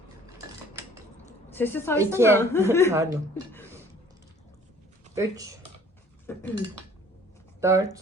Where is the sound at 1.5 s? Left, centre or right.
Centre.